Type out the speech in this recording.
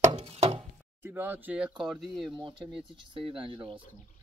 بیا چه یک کاردی محکم یه چی سری رنج لباس کنم.